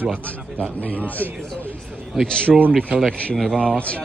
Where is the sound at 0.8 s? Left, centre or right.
Left.